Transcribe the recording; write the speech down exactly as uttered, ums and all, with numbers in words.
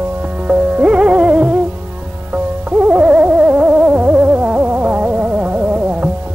(no speech)